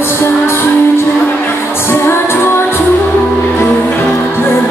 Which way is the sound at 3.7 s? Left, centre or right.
Left.